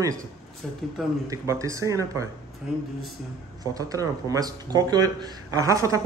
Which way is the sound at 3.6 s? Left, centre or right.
Centre.